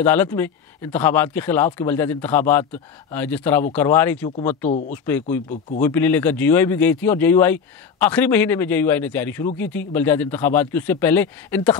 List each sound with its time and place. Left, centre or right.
0.0 s speech: centre
4.6 s speech: left
4.9 s speech: centre